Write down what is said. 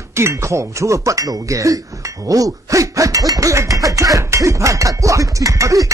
劍狂草嘅不露嘅。好，嘿，嘿，嘿，嘿，嘿，嘿，嘿。